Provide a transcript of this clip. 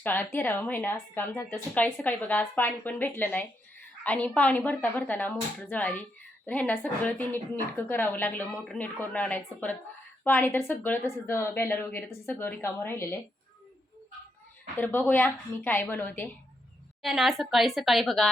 काळात 13वा महिना असं काम झालं. तर सकाळी सकाळी बघा आज पाणी पण भेटलं नाही आणि पाणी भरता भरताना मोटर जळाली, तर ह्यांना सगळं ते नीटनेटकं करावं लागलं. मोटर नीट करून आणायचं, परत पाणी तर सगळं तसंच बॅलर वगैरे तसं सगळं रिकामं राहिलेलं आहे. तर बघूया मी काय बनवते. त्यांना सकाळी सकाळी बघा.